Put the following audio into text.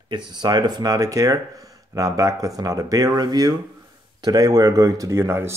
It's the Cider Fanatic here, and I'm back with another beer review. Today we are going to the United